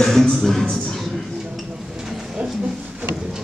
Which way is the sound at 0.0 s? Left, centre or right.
Centre.